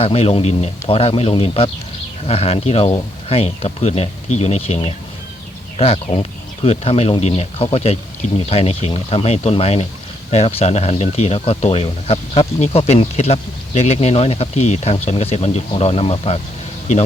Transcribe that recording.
ากไม่ลงดินเนี่ยพอรากไม่ลงดินปั๊บอาหารที่เราให้กับพืชเนี่ยที่อยู่ในเข่งเนี่ย รากของพืชถ้าไม่ลงดินเนี่ยเขาก็จะกินอยู่ภายในเข่งเนี่ยทำให้ต้นไม้เนี่ยได้รับสารอาหารเต็มที่แล้วก็โตเร็วนะครับครับนี่ก็เป็นเคล็ดลับเล็กๆน้อยๆนะครับที่ทางสวนเกษตรวันหยุดของเรานำมาฝากพี่น้อง